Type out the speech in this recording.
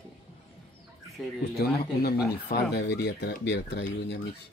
Se le Usted una minifalda hubiera traído, doña Michi.